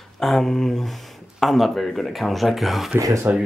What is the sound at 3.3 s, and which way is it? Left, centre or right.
Speech, right.